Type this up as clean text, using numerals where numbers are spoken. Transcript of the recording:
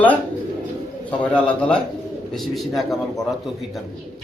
সবাই আল্লাহ তাআলা বেশি বেশি নেক আমল করার তৌফিক দান করুন।